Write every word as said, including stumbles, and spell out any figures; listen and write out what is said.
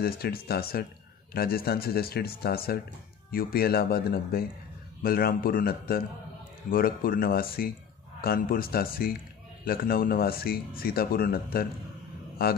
Suggested सतासठ, Rajasthan suggested सतासठ, UP Allahabad नब्बे, बलरामपुर उनहत्तर, गोरखपुर नवासी, कानपुर सतासी, लखनऊ नवासी, सीतापुर उनहत्तर।